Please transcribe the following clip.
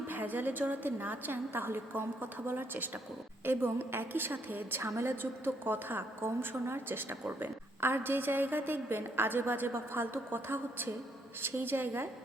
ভেজালে জড়াতে না চান তাহলে কম কথা বলার চেষ্টা করুন এবং একই সাথে ঝামেলাযুক্ত কথা কম শোনার চেষ্টা করবেন। আর যে জায়গায় দেখবেন আজে বাজে বা ফালতু কথা হচ্ছে সেই জায়গায়।